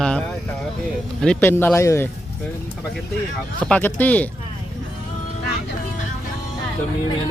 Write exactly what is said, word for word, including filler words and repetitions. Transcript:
ครับ ได้ครับพี่ อันนี้เป็นอะไรเอ่ย เป็นสปาเกตตี้ครับ สปาเกตตี้ จะมีเม